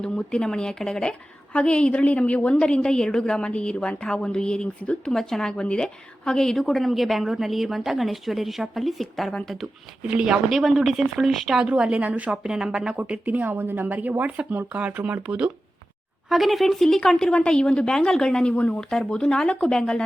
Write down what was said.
ಮುತ್ತಿನ ಮಣಿಯ ಕೆಳಗಡೆ. ಹಾಗೆ ಇದರಲ್ಲಿ ನಮಗೆ 1ರಿಂದ 2 ಗ್ರಾಮಲ್ಲಿ ಇರುವಂತಹ ಒಂದು ಇಯರಿಂಗ್ಸ್ ಇದು ತುಂಬ ಚೆನ್ನಾಗಿ ಬಂದಿದೆ. ಹಾಗೆ ಇದು ಕೂಡ ನಮಗೆ ಬ್ಯಾಂಗ್ಳೂರ್ನಲ್ಲಿ ಇರುವಂತಹ ಗಣೇಶ್ ಜ್ಯುವೆಲರಿ ಶಾಪಲ್ಲಿ ಸಿಗ್ತಾ ಇರುವಂಥದ್ದು. ಇದರಲ್ಲಿ ಯಾವುದೇ ಒಂದು ಡಿಸೈನ್ಸ್ಗಳು ಇಷ್ಟ ಆದರೂ ಅಲ್ಲೇ ನಾನು ಶಾಪಿನ ನಂಬರ್ನ ಕೊಟ್ಟಿರ್ತೀನಿ. ಆ ಒಂದು ನಂಬರ್ಗೆ ವಾಟ್ಸಪ್ ಮೂಲಕ ಆರ್ಡ್ರ್ ಮಾಡ್ಬೋದು. ಹಾಗೆಯೇ ಫ್ರೆಂಡ್ಸ್, ಇಲ್ಲಿ ಕಾಣ್ತಿರುವಂಥ ಈ ಒಂದು ಬ್ಯಾಂಗಲ್ಗಳನ್ನ ನೀವು ನೋಡ್ತಾ ಇರ್ಬೋದು. ನಾಲ್ಕು ಬ್ಯಾಂಗಲ್ನ.